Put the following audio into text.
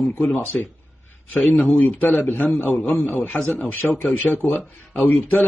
من كل معصية، فإنه يبتلى بالهم أو الغم أو الحزن أو الشوكة يشاكها، أو يبتلى.